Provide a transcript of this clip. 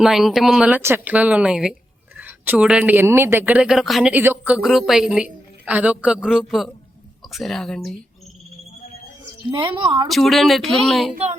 నా ఇంటి ముందర చెట్లలో ఉన్నాయి ఇవి. చూడండి ఎన్ని దగ్గర దగ్గర ఒక 100. ఇది ఒక్క గ్రూప్ అయింది, అదొక్క గ్రూప్. ఒకసారి ఆగండి, మేము చూడండి ఎట్లున్నాయి.